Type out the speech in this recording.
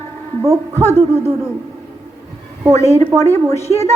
বক্ষ দুরু দুরু। কোলের পরে বসিয়ে।